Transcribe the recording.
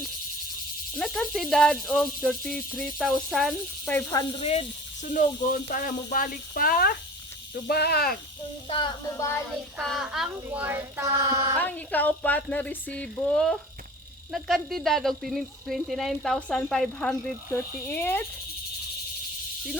Nagkantidad og 33,500 sunogon para mobalik pa. Tubag. Unta mobalik pa ang kwarta. Ang ikaupat na resibo nagkantidad og 29,538.